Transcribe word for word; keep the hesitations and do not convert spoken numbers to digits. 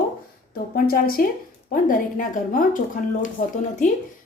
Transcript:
તો પણ ચાલશે, પણ દરેકના ઘરમાં ચોખાનો લોટ હોતો નથી.